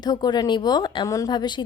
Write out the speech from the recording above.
করে নিব, এমনভাবে।